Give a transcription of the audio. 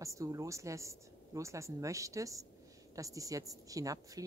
Was du loslässt, loslassen möchtest, dass dies jetzt hinabfließt.